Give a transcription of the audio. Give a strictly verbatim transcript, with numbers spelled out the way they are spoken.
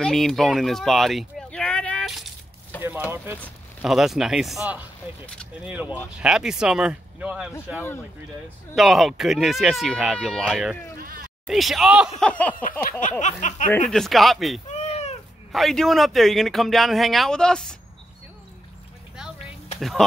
A mean bone in his body. Yeah, it is. You get my armpits? Oh, that's nice. Ah, oh, thank you. They need a wash. Happy summer. You know I haven't showered in like three days. Oh, goodness. Yes, you have, you liar. Oh! Brandon just got me. How are you doing up there? You gonna come down and hang out with us? Soon, when the bell rings.